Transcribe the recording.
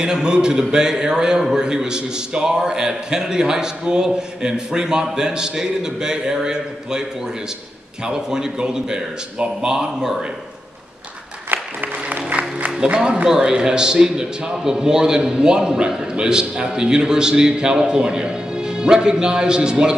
Moved to the Bay Area where he was a star at Kennedy High School in Fremont, then stayed in the Bay Area to play for his California Golden Bears, Lamond Murray. Lamond Murray has seen the top of more than one record list at the University of California. Recognized as one of